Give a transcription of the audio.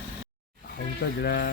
ہن تاں جیہڑا۔